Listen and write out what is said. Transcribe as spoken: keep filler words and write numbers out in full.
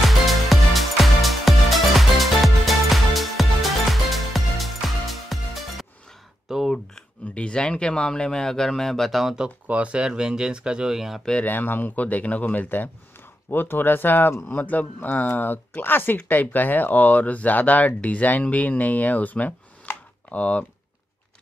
तो डिज़ाइन के मामले में अगर मैं बताऊं तो कॉर्सेयर वेंजेंस का जो यहाँ पे रैम हमको देखने को मिलता है वो थोड़ा सा मतलब आ, क्लासिक टाइप का है और ज़्यादा डिज़ाइन भी नहीं है उसमें। और।